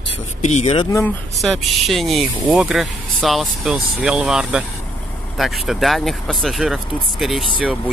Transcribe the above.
В пригородном сообщении Огра, Саласпилс, Лиелварде. Так что дальних пассажиров тут, скорее всего, будет.